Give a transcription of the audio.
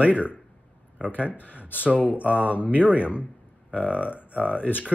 Later, okay? So Miriam is